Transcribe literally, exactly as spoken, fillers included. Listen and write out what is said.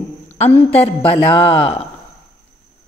Antarbala.